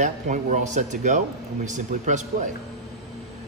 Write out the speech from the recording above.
At that point, we're all set to go, and we simply press play.